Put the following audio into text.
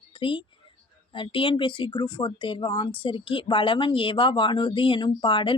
3 TNPSC Group 4 தேர்வு answer key. Valavan ஏவா வானூர்தி எனும் பாடல்.